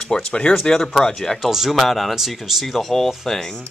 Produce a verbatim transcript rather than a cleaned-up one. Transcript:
Exports. But here's the other project. I'll zoom out on it so you can see the whole thing.